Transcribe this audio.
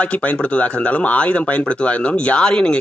பயன்படுத்துவதாக இருந்தாலும் ஆயுதம் பயன்படுத்துவதாக இருந்தாலும் யாரையும் நீங்க